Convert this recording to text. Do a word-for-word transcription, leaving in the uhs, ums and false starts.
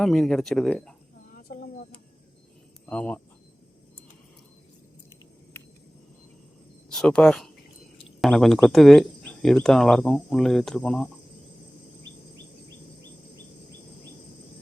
மீன் கிடச்சிருது. நான் சொல்லும் போது தான். ஆமாம், சூப்பர். எனக்கு கொஞ்சம் கொத்துது, இழுத்தா நல்லாயிருக்கும். உள்ளே இழுத்துட்டு போனால்.